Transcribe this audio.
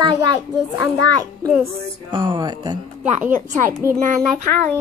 I like this and like this. All right then. That looks like banana cow.